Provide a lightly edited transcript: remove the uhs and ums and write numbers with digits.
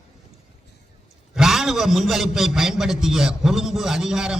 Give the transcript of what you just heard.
இராணுவ முன்வலிப்பை பயன்படுத்திய கொழும்பு அதிகார